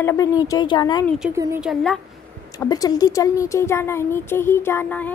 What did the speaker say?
अभी नीचे ही जाना है, नीचे क्यों नहीं चल रहा? अबे जल्दी चल, नीचे ही जाना है, नीचे ही जाना है।